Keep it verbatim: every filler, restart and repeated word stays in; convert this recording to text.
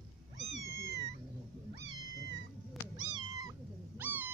Es imposible detener el tiempo, pero tengamos algo de verdad, no nos detenga.